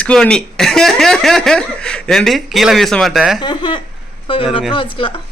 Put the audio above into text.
நீ ஏண்டி கீழே வீச மாட்டேன்? வச்சுக்கலாம்.